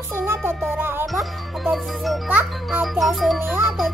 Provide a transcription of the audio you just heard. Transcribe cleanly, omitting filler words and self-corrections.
Sini ada Doraemon, ada Shizuka, ada Suneo, ada.